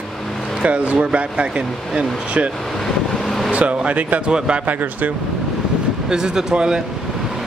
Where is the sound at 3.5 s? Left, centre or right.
Right.